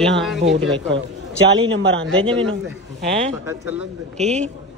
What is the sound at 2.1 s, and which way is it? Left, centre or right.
Speech, centre.